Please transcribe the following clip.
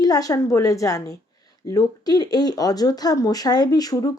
আসান বলে জানে। লোকটির এই অযথা মোসাহেবি শুরু।